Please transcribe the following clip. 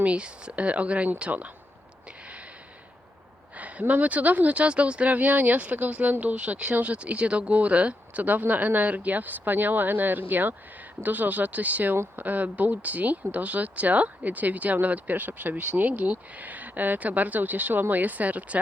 Miejsc ograniczona. Mamy cudowny czas do uzdrawiania z tego względu, że księżyc idzie do góry. Cudowna energia, wspaniała energia. Dużo rzeczy się budzi do życia. Ja dzisiaj widziałam nawet pierwsze przebiśniegi, co bardzo ucieszyło moje serce.